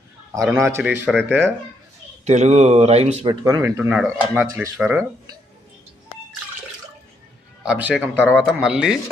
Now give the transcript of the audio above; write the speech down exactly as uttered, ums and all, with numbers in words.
అరుణాచలేశ్వర్ అయితే తెలుగు రైమ్స్ పెట్టుకొని వింటున్నాడు అరుణాచలేశ్వర్. అభిషేకం తర్వాత మళ్ళీ.